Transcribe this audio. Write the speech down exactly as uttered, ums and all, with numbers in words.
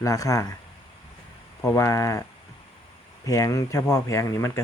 ราคา เพราะว่าแผงเฉพาะแผงนี่มันก็